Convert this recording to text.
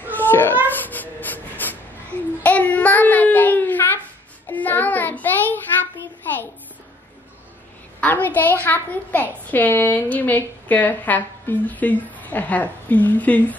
Sad. And Mama, they happy. Mama, they happy face. Every day happy face. Can you make a happy face? A happy face.